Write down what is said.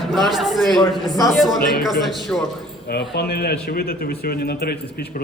Наш цей засланий казачок. Пане Ілля, чи вийдете ви сьогодні на третій спіч про